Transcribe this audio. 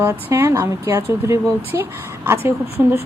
আছেন। আমি কেয়া চৌধুরী বলছি। আজকে খুব সুন্দর।